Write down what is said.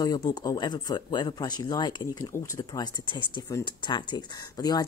Your book or whatever for whatever price you like, and you can alter the price to test different tactics. But the idea